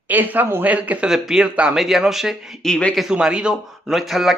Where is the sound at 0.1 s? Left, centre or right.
Right.